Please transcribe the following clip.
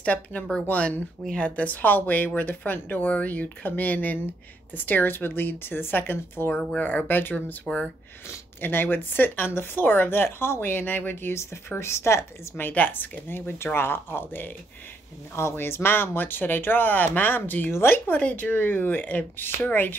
Step number one, we had this hallway where the front door, you'd come in and the stairs would lead to the second floor where our bedrooms were. And I would sit on the floor of that hallway and I would use the first step as my desk and I would draw all day. And always, "Mom, what should I draw? Mom, do you like what I drew?" I'm sure I